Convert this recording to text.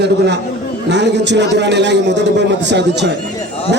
అడుగుల 4 ఇంచుల దూరాన్ని ఇలాగే మొదటి బహుమతి సాధించారు.